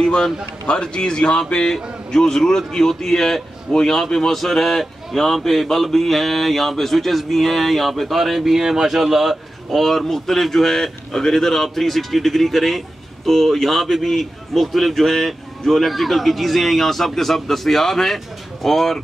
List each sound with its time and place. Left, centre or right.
0.0 s speech: centre